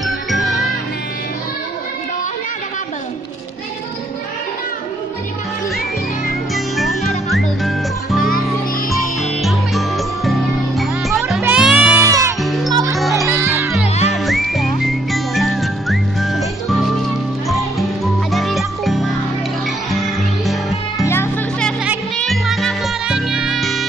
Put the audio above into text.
Di bawahnya ada kabel. Di bawahnya ada kabel. Makasih. Power bank. Ada Rilakkuma. Yang sukses acting mana suaranya?